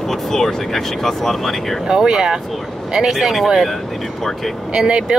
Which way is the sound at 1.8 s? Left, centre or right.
Centre.